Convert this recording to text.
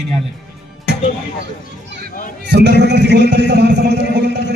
आले. सुंदर प्रकारची गोलंदाजीचा भार सांभाळताना गोलंदाज.